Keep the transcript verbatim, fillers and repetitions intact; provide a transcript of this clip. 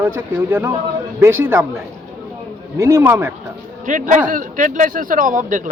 হয়েছে কেউ যেন বেশি দাম নেয়, মিনিমাম একটা। Trade licence trade লাইসেন্সের অভাব দেখলাম।